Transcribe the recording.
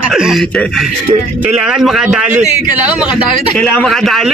Kailangan makadali. Hindi, kailangan makadami tayo. Kailangan makadali.